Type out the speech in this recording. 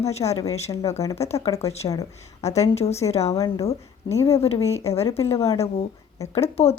బ్రహ్మచారి వేషంలో గణపతి అక్కడికొచ్చాడు. అతన్ని చూసి రావణుడు, నీవెవరివి? ఎవరి పిల్లవాడవు? ఎక్కడికి పోతున్నావు?